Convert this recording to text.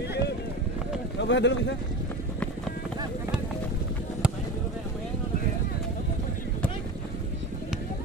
Dulu bisa.